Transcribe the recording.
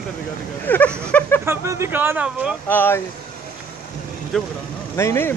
अबे दिखा ना वो। मुझे पकड़ाना। नहीं नहीं।